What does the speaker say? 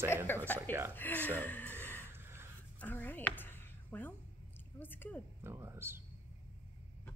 Saying? It's like, yeah. So. All right. Well, it was good. It was.